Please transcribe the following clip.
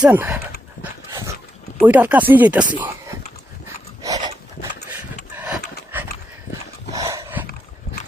ওইটার কাছেই যেতেছি।